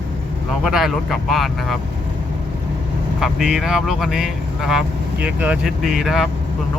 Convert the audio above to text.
เราก็ได้รถกลับบ้านนะครับ ขับดีนะครับรถคันนี้นะครับ เกียร์เกอร์ชิดดีนะครับเฟืองน